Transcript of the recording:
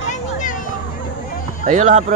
Ellos los